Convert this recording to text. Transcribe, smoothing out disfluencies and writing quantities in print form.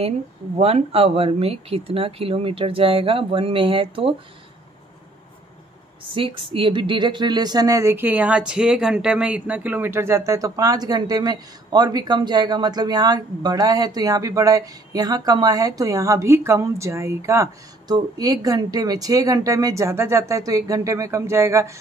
1 our में कितना kilometre जाएगा, 1 में है तो 6, ये भी डायरेक्ट रिलेशन है। देखिए यहाँ 6 घंटे में इतना किलोमीटर जाता है तो 5 घंटे में और भी कम जाएगा, मतलब यहाँ बड़ा है तो यहाँ भी बड़ा है, यहाँ कमा है तो यहाँ भी कम जाएगा। तो 1 घंटे में, 6 घंटे में ज़्यादा जाता है तो 1 घंटे में कम जाएगा।